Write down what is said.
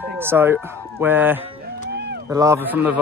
So where the lava from the